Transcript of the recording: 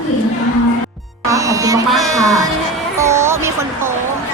ขอบคุณมากๆค่ะ โป๊ะมีคนโป๊ะ